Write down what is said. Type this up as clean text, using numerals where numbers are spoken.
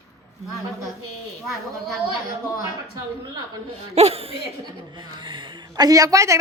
ว่ามันก็ ว่ามันก็ทัน โอ้ย ไปแล้วบ่ ไปปากช่องให้มันหลอกกันเถอะ อาสิอยากไปจาก